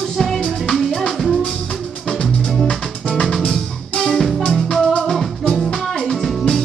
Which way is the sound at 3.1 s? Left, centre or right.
Centre.